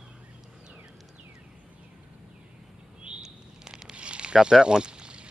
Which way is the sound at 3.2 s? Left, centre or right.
Centre.